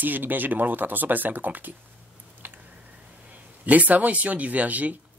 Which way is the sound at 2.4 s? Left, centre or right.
Right.